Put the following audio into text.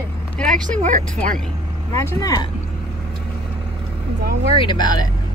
It actually worked for me. Imagine that. I was all worried about it.